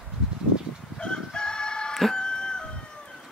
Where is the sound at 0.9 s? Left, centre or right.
Centre.